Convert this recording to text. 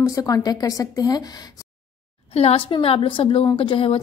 मुझसे कांटेक्ट कर सकते हैं। लास्ट में मैं आप लोग सब लोगों का जो है वो।